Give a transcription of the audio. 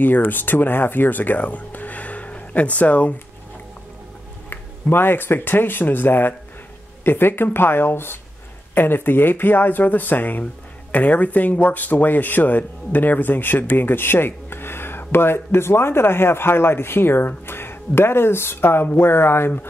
2.5 years ago. And so my expectation is that if it compiles and if the APIs are the same and everything works the way it should, then everything should be in good shape. But this line that I have highlighted here, that is where I'm